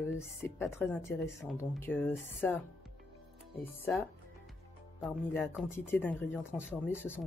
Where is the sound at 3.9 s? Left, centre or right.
Centre.